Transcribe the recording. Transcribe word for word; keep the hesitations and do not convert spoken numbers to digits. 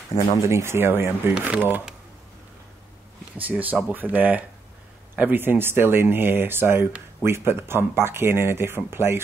And then underneath the O E M boot floor, you can see the subwoofer there. Everything's still in here, so we've put the pump back in in a different place.